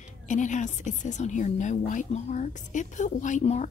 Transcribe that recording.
And it says on here, no white marks. It put white marks.